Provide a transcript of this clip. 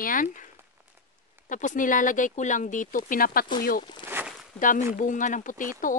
Ayan. Tapos nilalagay ko lang dito, pinapatuyo. Daming bunga ng potato.